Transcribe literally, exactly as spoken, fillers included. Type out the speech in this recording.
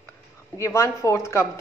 ये one fourth cup.